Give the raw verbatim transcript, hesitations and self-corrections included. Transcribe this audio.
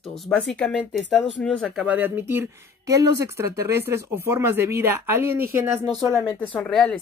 Básicamente, Estados Unidos acaba de admitir que los extraterrestres o formas de vida alienígenas no solamente son reales,